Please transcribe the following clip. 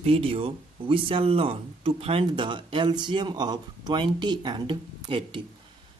Video we shall learn to find the LCM of 20 and 80.